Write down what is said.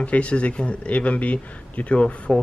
Cases it can even be due to a false.